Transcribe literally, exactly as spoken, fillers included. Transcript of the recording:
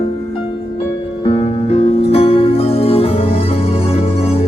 (no speech)